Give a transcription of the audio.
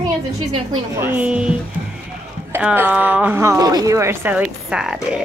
Hands and she's going to clean them for us. Oh, you are so excited.